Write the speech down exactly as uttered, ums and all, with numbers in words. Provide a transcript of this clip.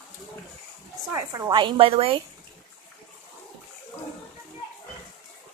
Sorry for the lighting, by the way.